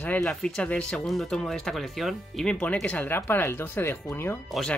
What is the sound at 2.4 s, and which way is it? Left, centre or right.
Speech, centre.